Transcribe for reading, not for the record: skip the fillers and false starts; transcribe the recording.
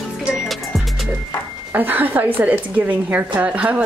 Let's give it a haircut. I thought you said it's giving haircut. I was